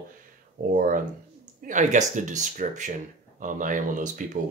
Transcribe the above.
or I guess the description. I am one of those people.